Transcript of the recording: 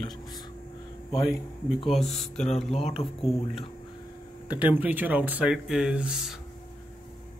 Why? Because there are a lot of cold. The temperature outside is